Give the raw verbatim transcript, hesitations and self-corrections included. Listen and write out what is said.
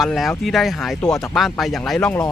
วันแล้วที่ได้หายตัวจากบ้านไปอย่างไร้ร่องรอย